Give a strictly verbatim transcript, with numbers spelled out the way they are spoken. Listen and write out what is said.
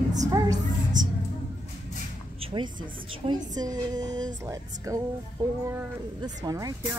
First, choices, choices. Let's go for this one right here.